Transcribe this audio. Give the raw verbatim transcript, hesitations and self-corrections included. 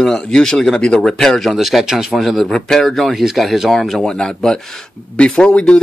Usually gonna be the repair drone. This guy transforms into the repair drone. He's got his arms and whatnot. But before we do